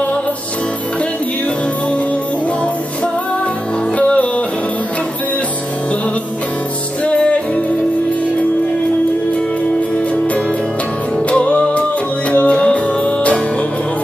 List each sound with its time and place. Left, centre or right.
4.0 s music: left
7.1 s music: left
11.2 s music: left